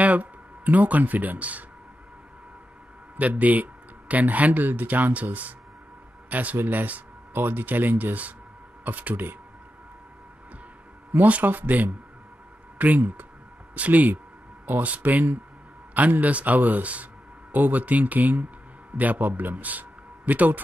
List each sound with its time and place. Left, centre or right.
0.0 s speech: right
3.2 s speech: right
11.1 s speech: right